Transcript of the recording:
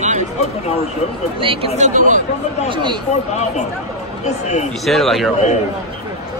Open our show with They can still go up. From Madonna's fourth album. This is You said it like you're old.